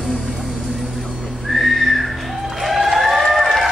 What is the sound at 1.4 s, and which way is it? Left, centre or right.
Whistling, centre.